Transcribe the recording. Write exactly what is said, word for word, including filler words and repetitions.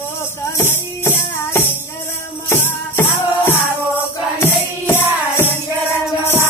કનૈયા રંગ રમવા. આવો આવો કનૈયા રંગ રમવા.